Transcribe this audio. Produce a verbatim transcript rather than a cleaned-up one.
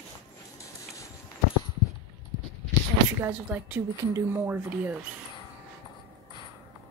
And if you guys would like to, we can do more videos.